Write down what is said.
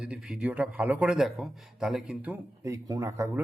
যদি ভিডিওটা ভালো করে দেখো তাহলে কিন্তু এই কোণ আঁকাগুলো।